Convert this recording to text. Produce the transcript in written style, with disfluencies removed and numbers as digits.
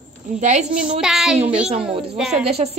Em 10 minutinhos, meus amores. Você deixa